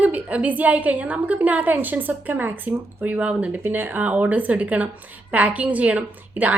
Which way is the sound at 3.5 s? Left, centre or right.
Right.